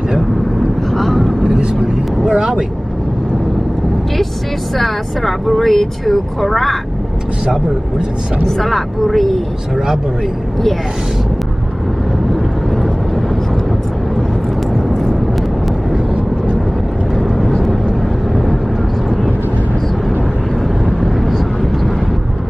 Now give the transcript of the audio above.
Yeah. Look at this one here. Where are we? This is Saraburi to Korat. What is it? Saraburi. Saraburi. Yeah.